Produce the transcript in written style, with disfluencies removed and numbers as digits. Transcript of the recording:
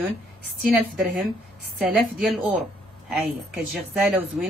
60000 درهم، 6000 ديال الاورو. ها هي كتجي غزاله وزوينه.